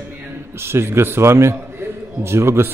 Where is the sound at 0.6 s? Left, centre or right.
Right.